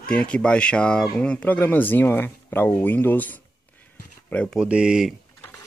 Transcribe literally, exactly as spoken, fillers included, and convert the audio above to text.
Tenha que baixar algum programazinho, né, para o Windows, para eu poder.